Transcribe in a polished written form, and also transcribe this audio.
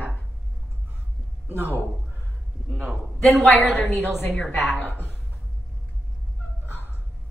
No. No. Then why are there needles in your bag?